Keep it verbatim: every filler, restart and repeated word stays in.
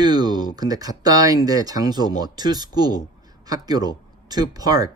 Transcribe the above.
To, 근데 갔다인데 장소 뭐 to school 학교로, to park.